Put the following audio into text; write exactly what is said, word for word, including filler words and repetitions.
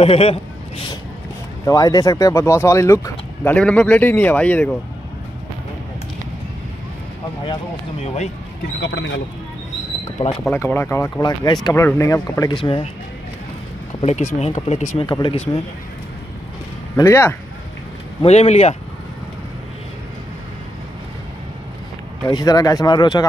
तो भाई देख सकते हो बदमाश वाली लुक, गाड़ी में नंबर प्लेट ही नहीं है भाई, ये देखो। अब भाई आप उस जमी हो भाई, किसका कपड़ा निकालो, कपड़ा कपड़ा कपड़ा कपड़ा कपड़ा गाइस कपड़ा ढूंढेंगे अब, कपड़े किस में है, कपड़े किस में है, कपड़े किस में, कपड़े किस में। मिल गया, मुझे मिल गया। तो इसी तरह गाइस हमारा रोज का।